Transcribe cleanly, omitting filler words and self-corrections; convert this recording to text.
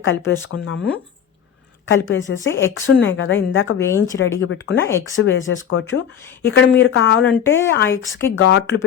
కలిపేసుకుందాము. కలిపేసేసి eggs ఉన్నాయి కదా, ఇందాక వేయించి రెడీగా పెట్టుకున్న ఎగ్స్ వేసేసుకోవచ్చు. ఇక్కడ మీరు కావాలంటే ఆ ఎగ్స్కి ఘాట్లు.